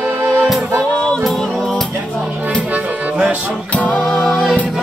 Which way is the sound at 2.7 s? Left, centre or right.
Right.